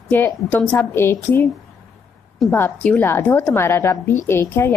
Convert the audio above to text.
कि तुम सब एक ही बाप की औलाद हो, तुम्हारा रब भी एक है।